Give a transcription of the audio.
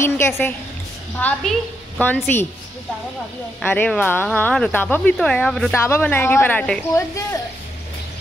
कैसे? भाभी। कौन सी? अरे वाह, हाँ रुताबा भी तो है। अब रुताबा बनाएगी पराठे। खुद।